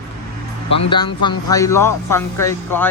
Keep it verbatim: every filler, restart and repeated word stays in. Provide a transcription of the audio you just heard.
ฟังดังฟังไพเราะฟังไกล